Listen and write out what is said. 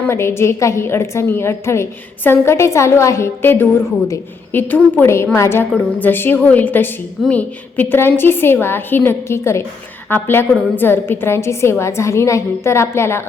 मध्ये जे काही अडचणी, अडथळे, संकटे चालू आहेत ते दूर होऊ दे. इथून पुढे माझ्याकडून जशी होईल तशी मी पितरांची सेवा ही नक्की करेल. आपल्याकडून जर पितरांची सेवा झाली नाही तर आपल्याला.